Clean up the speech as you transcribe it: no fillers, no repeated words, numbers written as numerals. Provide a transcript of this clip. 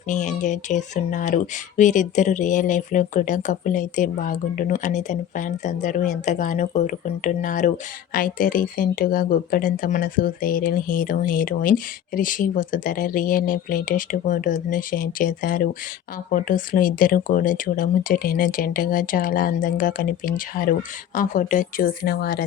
Enjoy చేస్తున్నారు. వీరిద్దరు real లైఫ్లో కూడా కపుల్ అయితే బాగుండును అని తన ఫ్యాన్స్ అందరూ ఎంతగానో కోరుకుంటున్నారు. అయితే రీసెంట్గా Guppedantha Manasu serial hero heroine Rishi Vasudhara real life latest ఫొటోస్ను share చేశారు. ఆ ఫొటోస్లో ఇద్దరు కూడా చూడముచ్చటైన జంటగా చాలా అందంగా కనిపించారు. ఆ ఫొటోస్ చూసిన వారందరూ.